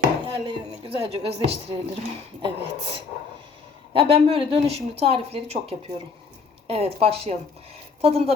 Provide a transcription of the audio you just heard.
Yerlerini güzelce özleştirelim. Evet. Ya ben böyle dönüşümlü tarifleri çok yapıyorum. Evet, başlayalım. Tadında.